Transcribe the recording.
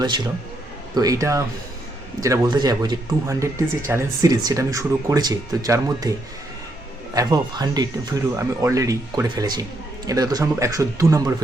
ছিল। তো এইটা যেটা বলতে চাইবো যে 200 ডেজ যে চ্যালেঞ্জ সিরিজ সেটা আমি শুরু করেছি, তো যার মধ্যে অ্যাবভ 100 ভিডিও আমি অলরেডি করে ফেলেছি। এটা যত সম্ভব 102 নম্বর।